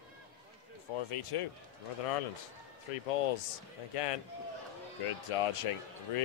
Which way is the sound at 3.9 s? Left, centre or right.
Left.